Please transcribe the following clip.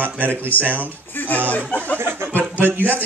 Not medically sound. But you have to.